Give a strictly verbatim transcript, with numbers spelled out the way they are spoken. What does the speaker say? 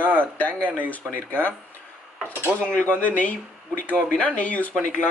தேங்காய் எண்ணெய் யூஸ் பண்ணியிருக்கேன். சப்போஸ் உங்களுக்கு வந்து நெய் பிடிக்கும் அப்படின்னா நெய் யூஸ் பண்ணிக்கலாம்.